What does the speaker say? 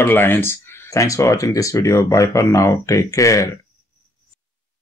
Lines. Thanks for watching this video. Bye for now. Take care.